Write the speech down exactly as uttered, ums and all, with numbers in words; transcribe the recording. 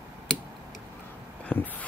And